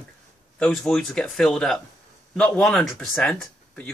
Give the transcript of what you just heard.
Those voids will get filled up. Not 100%, but you're